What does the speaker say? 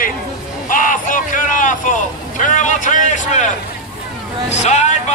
Awful Ken Awful, Terrible Terry Smith. Side by